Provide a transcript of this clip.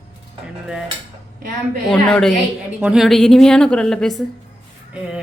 என்னது? என் பேரு அஜய். உன்னோட இனிமையான குரல்ல பேசு.